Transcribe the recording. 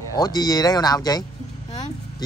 Ủa chị gì đây hồi nào chị? Hả?